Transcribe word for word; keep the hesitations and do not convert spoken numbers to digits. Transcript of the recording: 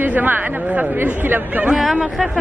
يا جماعة أنا بخاف من الكلاب كمان. يا أمل خايفة.